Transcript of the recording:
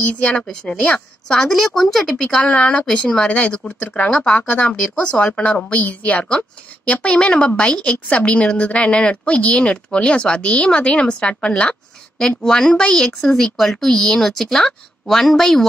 ஈஸியான கொஷின் இல்லையா? ஸோ அதுலேயே கொஞ்சம் டிப்பிக்கலான கொஷின் மாதிரி தான் இது கொடுத்துருக்காங்க. பார்க்க தான் அப்படி இருக்கும், சால்வ் பண்ணால் ரொம்ப ஈஸியாக இருக்கும். எப்பயுமே நம்ம பை எக்ஸ் அப்படின்னு இருந்ததுன்னா என்னென்னு எடுத்துப்போம், ஏன்னு எடுத்துப்போம் இல்லையா? ஸோ அதே மாதிரி நம்ம ஸ்டார்ட் பண்ணலாம். Let 1 by x is equal to ஏன்னு வச்சுக்கலாம். 1 by